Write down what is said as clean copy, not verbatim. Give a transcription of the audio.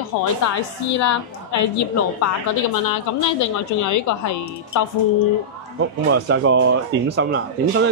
海帶絲啦、醃蘿蔔嗰啲咁樣啦。咁咧另外仲有呢個係豆腐。好，咁啊試下個點心啦。點心咧。